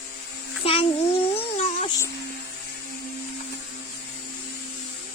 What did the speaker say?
Sen benim minnoş.